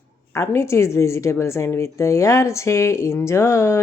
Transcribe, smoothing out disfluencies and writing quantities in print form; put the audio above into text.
આપની cheese vegetable sandwich તૈયાર છે. એન્જોય.